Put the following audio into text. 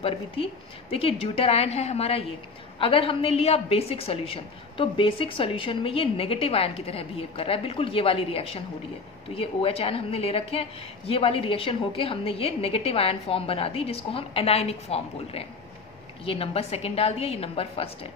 पर भी थी। देखिए ड्यूटर आयन है हमारा ये, अगर हमने लिया बेसिक सॉल्यूशन तो बेसिक सॉल्यूशन में ये नेगेटिव आयन की तरह बिहेव कर रहा है, बिल्कुल ये वाली रिएक्शन हो रही है। तो ये OH आयन हमने ले रखे हैं, ये वाली रिएक्शन होके हमने ये negative ion form बना दी जिसको हम एनायनिक फॉर्म बोल रहे हैं। ये नंबर सेकंड डाल दिया, ये नंबर फर्स्ट है।